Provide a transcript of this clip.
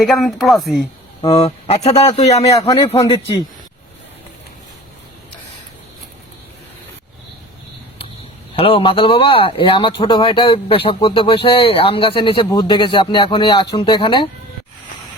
আমি পলাছি। ও আচ্ছা দাঁড়া তুই, আমি এখনই ফোন দিচ্ছি। হ্যালো মাতাল বাবা, এই আমার ছোট ভাইটা ওই পেশাব করতে বসে আম গাছের নিচে ভূত দেখেছে, আপনি এখনই আসুন তো এখানে।